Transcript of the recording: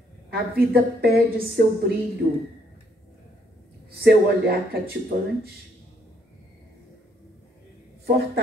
A vida perde seu brilho, seu olhar cativante.